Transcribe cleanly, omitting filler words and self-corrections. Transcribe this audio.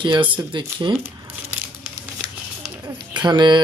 কি আছে দেখি। এখানে।